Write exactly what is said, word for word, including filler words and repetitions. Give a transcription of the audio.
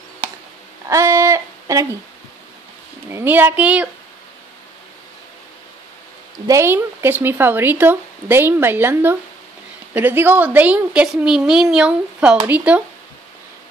Eh, ven aquí. Venid aquí. Dame, que es mi favorito. Dame bailando. Pero digo Dame, que es mi minion favorito.